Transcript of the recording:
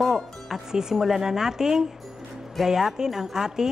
Po, at sisimulan na nating gayatin ang ating